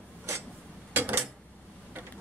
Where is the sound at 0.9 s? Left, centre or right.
Right.